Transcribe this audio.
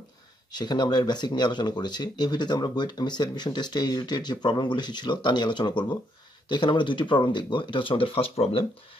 সেখানে আমরা এর বেসিক নিয়ে আলোচনা করেছি। এই ভিডিওতে আমরা বুয়েট এমএসসি অ্যাডমিশন টেস্টে এই রিলেটেড যে প্রবলেমগুলো এসেছিল তা নিয়ে আলোচনা করব। তো এখানে আমরা দুটি প্রবলেম দেখব। এটা হচ্ছে আমাদের ফার্স্ট প্রবলেম।